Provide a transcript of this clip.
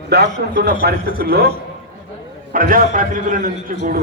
దాక్కుంటున్న పరిస్థితుల్లో ప్రజాప్రతినిధుల నుంచి కూడా.